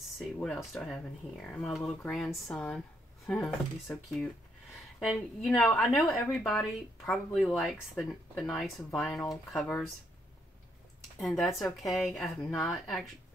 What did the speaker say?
See, what else do I have in here? And my little grandson. He's so cute. And, you know, I know everybody probably likes the nice vinyl covers, and that's okay. I have not actually